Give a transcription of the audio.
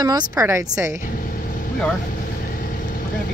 The most part, I'd say. We are. We're going to be